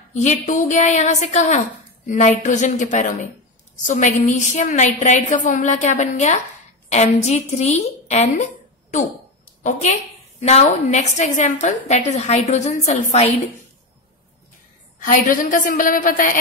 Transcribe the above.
ये 2 गया यहां से कहा? नाइट्रोजन के पैरों में। सो मैग्नीशियम नाइट्राइड का फॉर्मूला क्या बन गया? Mg3N2। Okay, now next example that is hydrogen sulphide. Hydrogen का सिंबल हमें पता है।